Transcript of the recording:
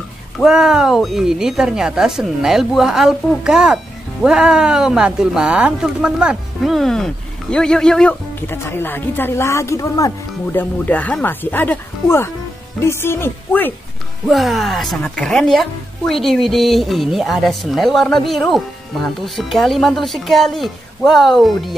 Wow, ini ternyata snail buah alpukat. Wow, mantul-mantul teman-teman. Yuk, yuk, yuk, yuk. Kita cari lagi, cari lagi teman-teman. Mudah-mudahan masih ada. Wah, di sini. Wih. Wah, sangat keren ya. Widih, widih, ini ada snail warna biru. Mantul sekali, mantul sekali. Wow, dia.